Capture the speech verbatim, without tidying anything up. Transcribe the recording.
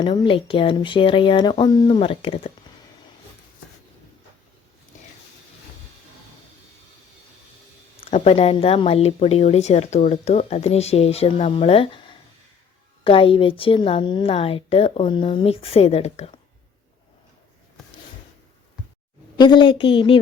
Like ചെയ്യാനും share ചെയ്യാനും ഒന്നും മറക്കരുത്. അപ്പോൾ ഞാൻ എന്താ മല്ലിപ്പൊടി കൂടി ചേർത്ത് കൊടുത്തു. അതിനുശേഷം നമ്മൾ കൈ വെച്ച് നന്നായിട്ട് ഒന്ന് മിക്സ് ചെയ്തെടുക്കുക. ഇതിലേക്ക് ഇനി.